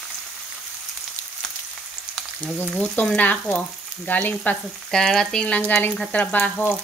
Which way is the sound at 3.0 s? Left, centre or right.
Left.